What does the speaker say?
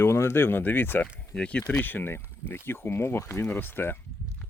І воно не дивно, дивіться, які тріщини, в яких умовах він росте.